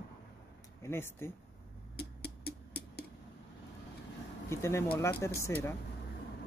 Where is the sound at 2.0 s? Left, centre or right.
Left.